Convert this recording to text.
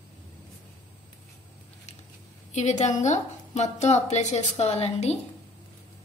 ఈ విధంగా మొత్తం అప్లై చేసుకోవాలండి.